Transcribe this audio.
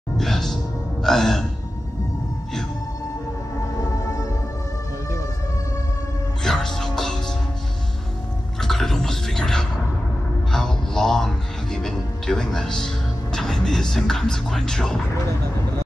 Yes, I am. You. Multiverse. We are so close. I've got it almost figured out. How long have you been doing this? Time is inconsequential.